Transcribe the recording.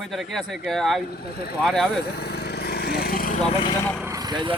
ત્યારે કહે છે કે આવી રીતના છે તો હારે આવે છે. અને ખૂબ ખૂબ આભાર બધાનો. જય દ્વારકા.